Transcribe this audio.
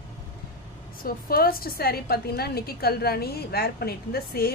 So first saree பார்த்தீங்கன்னா நிக்கி கல்ராணி வேர் பண்ணிட்டு இருந்த சேம்.